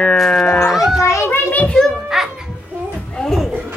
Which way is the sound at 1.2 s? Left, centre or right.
Left.